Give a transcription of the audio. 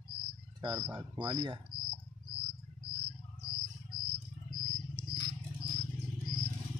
चार बार घुमा लिया।